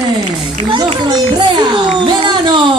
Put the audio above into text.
Il nostro Andrea Melano.